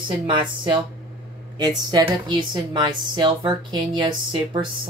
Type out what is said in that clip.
Instead of using my silver Kenyo Super